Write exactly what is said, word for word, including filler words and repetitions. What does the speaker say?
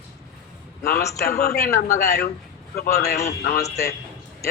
నమస్తే అమ్మ. శుభోదయం అమ్మగారు. శుభోదయం, నమస్తే.